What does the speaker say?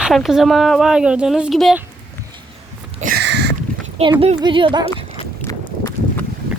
Herkese merhaba, gördüğünüz gibi. Yani bir videodan.